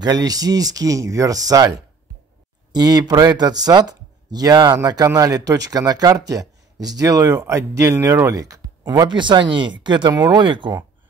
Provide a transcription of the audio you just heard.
Галисийский Версаль. И про этот сад я на канале «Точка на карте» сделаю отдельный ролик. В описании к этому ролику.